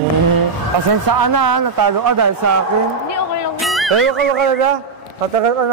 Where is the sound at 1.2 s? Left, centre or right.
Right.